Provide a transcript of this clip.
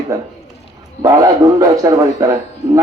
ಬರೀತಾರೆ, ಬಹಳ ದುಂಡು ಅಕ್ಷರ ಬರೀತಾರೆ.